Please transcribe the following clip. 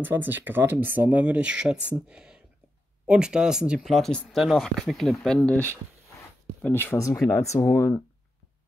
20 Grad im Sommer, würde ich schätzen. Und da sind die Platis dennoch quicklebendig, wenn ich versuche, ihn einzuholen.